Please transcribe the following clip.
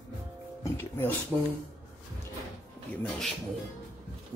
Get me a spoon. Get me a spoon.